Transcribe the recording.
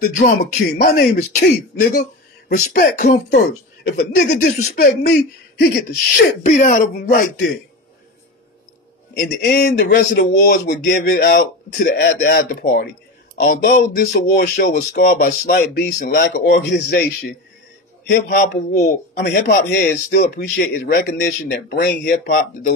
The Drama King. My name is Keith, nigga. Respect come first. If a nigga disrespect me, he get the shit beat out of him right there. In the end, the rest of the awards were given out to the after party. Although this award show was scarred by slight beefs and lack of organization, hip hop heads still appreciate its recognition that bring hip hop to those.